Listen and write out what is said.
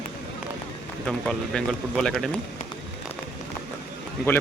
Domkal Bengal football academy. গোলে।